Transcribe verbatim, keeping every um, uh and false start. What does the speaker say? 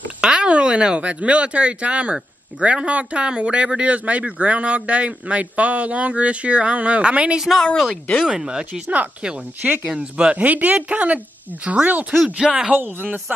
I don't really know if that's military time or groundhog time or whatever it is. Maybe Groundhog Day made fall longer this year. I don't know. I mean, he's not really doing much. He's not killing chickens, but he did kind of drill two giant holes in the side.